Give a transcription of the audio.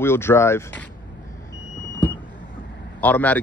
Wheel drive, automatic.